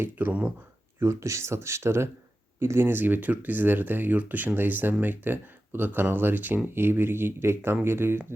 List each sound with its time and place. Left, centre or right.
0.0 s speech: right
0.9 s speech: right